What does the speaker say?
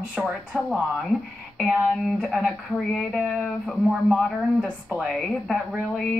Short to long, and a creative, more modern display that really